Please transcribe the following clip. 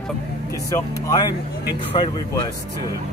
Okay, so I'm incredibly blessed to